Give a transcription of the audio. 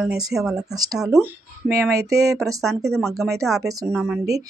నేసే వాళ్ళ కష్టాలు. మేమైతే ప్రస్తుతానికి అయితే మగ్గం అయితే ఆపేస్తున్నామండి.